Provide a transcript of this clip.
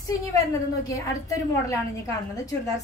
ഇനി വരുന്നത് നോക്കിയേ, അടുത്തൊരു മോഡലാണ് ഇനി കാണുന്നത്. ചുരിദാർ.